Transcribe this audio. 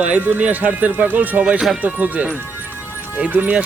এই দুনিয়া স্বার্থের পাগল, সবাই স্বার্থ খোঁজে। এই দুনিয়া।